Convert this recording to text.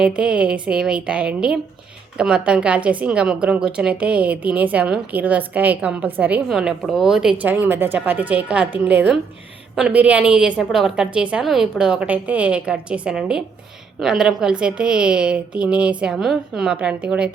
అయితే సేవ్ అవుతాయండి. ఇంకా మొత్తం కాల్చేసి ఇంకా ముగ్గురం కూర్చొని అయితే తినేసాము. కీర దోసకాయ కంపల్సరీ. మొన్న ఎప్పుడో తెచ్చాను, ఈ మధ్య చపాతీ చేయక తినలేదు. మొన్న బిర్యానీ చేసినప్పుడు ఒకటి కట్ చేశాను, ఇప్పుడు ఒకటైతే కట్ చేశానండి. అందరం కలిసి అయితే తినేసాము. మా ప్రణతి కూడా అయితే.